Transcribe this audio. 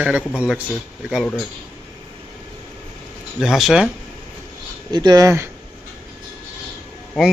এটা খুব ভালো লাগছে এই কালোটার যে হাসা, এটা।